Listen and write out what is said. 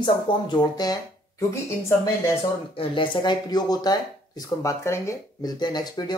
सबको हम जोड़ते हैं क्योंकि इन सब में लेस और लेसे का ही प्रयोग होता है। इसको हम बात करेंगे। मिलते हैं नेक्स्ट वीडियो।